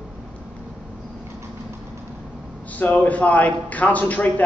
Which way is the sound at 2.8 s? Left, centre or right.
Centre.